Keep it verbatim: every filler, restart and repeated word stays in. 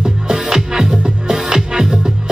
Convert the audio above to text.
(no speech)